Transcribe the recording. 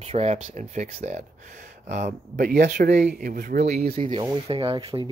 straps and fix that. But yesterday, it was really easy. The only thing I actually